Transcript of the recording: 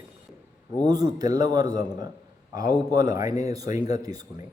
రోజు తెల్లవారుజామున ఆవు పాలు ఆయనే స్వయంగా తీసుకుని.